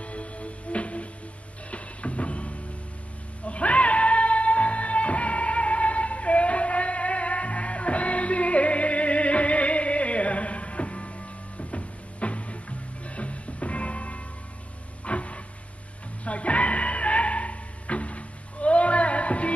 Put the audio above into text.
Sa jälle oled.